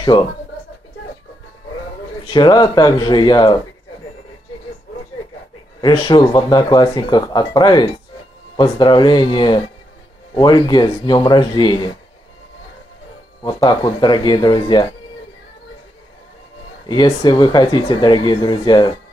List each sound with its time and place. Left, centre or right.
2.2 s speech: centre
5.8 s speech: centre
13.4 s speech: centre
16.8 s speech: centre